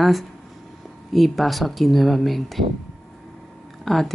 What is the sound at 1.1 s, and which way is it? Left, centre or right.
Speech, centre.